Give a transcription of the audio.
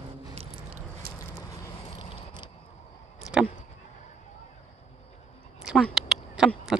Come. Come on. Come.